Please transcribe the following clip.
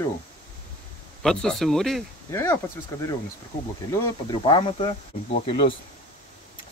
Pats susimūrijai? Jo, pats viską dariau. Nusipirkau blokelius, padariau pamatą, blokelius.